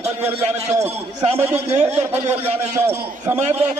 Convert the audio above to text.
लिएर जानेछौँ, सामाजिक न्यायतर्फ लिएर जानेछौँ, समाजवाद।